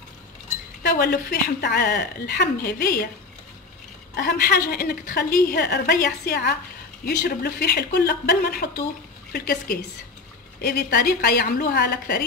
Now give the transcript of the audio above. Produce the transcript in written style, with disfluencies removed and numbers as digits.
توا اللفاح نتاع اللحم هذايا اهم حاجة انك تخليه ربيع ساعة يشرب لفاح الكل قبل ما نحطوه في الكسكاس. هذه طريقه يعملوها الأكثرية.